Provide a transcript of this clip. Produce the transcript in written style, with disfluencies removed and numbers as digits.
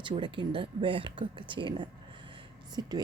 ചൂടൊക്കെ ഉണ്ട്, വേർക്കൊക്കെ ചെയ്യണ സിറ്റുവേഷൻ.